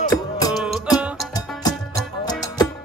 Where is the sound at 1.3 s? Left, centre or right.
Centre.